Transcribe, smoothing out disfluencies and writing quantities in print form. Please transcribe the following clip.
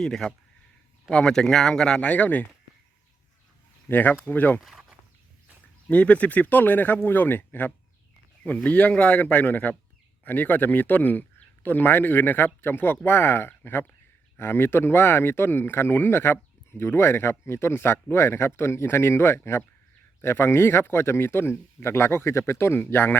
นะครับ ว่ามันจะงามขนาดไหนครับนี่ เนี่ยครับคุณผู้ชม มีเป็นสิบสิบต้นเลยนะครับคุณผู้ชมนี่นะครับ หมุนเลี้ยงรายกันไปหน่อยนะครับ อันนี้ก็จะมีต้นไม้อื่นๆนะครับจำพวกว่านะครับ มีต้นว่ามีต้นขนุนนะครับ อยู่ด้วยนะครับ มีต้นสักด้วยนะครับ ต้นอินทนินด้วยนะครับ แต่ฝั่งนี้ครับก็จะมีต้นหลักๆ ก็คือจะเป็นต้นยางนา